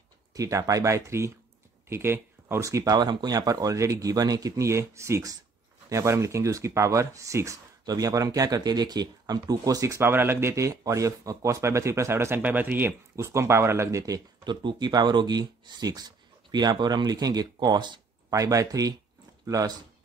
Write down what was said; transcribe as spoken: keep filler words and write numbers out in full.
theta pi by three ठीक है और उसकी पावर हमको यहाँ पर ऑलरेडी गिवन है कितनी है सिक्स तो यहाँ पर हम लिखेंगे उसकी पावर सिक्स तो अब यहाँ पर हम क्या करते हैं देखिए हम टू को सिक्स पावर अलग देते हैं और ये cos pi by three plus iota sine pi by three है उसको हम पावर अलग देते हैं तो टू की पावर होगी सिक्स फिर यहाँ पर हम लिखेंगे cos pi by three plus।